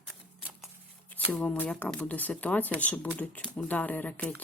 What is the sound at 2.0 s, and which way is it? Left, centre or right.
Speech, left.